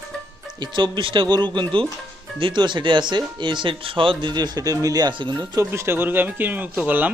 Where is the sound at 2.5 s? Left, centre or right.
Right.